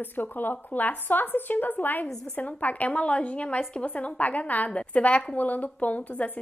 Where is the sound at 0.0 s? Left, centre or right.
Left.